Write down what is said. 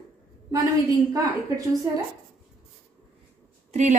మనం ఇది ఇంకా ఇక్కడ చూసారా, 3.